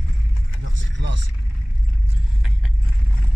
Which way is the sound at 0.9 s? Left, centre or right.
Right.